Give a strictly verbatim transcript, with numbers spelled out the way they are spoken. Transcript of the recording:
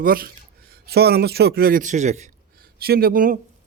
Var. Soğanımız çok güzel yetişecek. Şimdi bunu